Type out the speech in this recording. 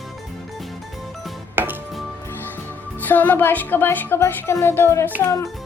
Sonra başka başka başka ne doğrasam?